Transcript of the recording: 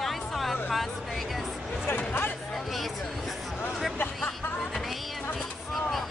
I saw at Las Vegas is the ASUS Triple E with an AMD CPU.